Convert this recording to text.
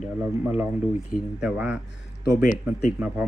เดี๋ยวเรามาลองดูอีกทีนึงแต่ว่าตัวเบสมันติดมาพร้อม